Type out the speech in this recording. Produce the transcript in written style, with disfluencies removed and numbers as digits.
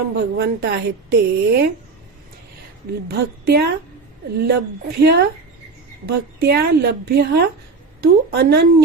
भगवंत आहेत ते भक्त्या लभ्य तू अनन्य.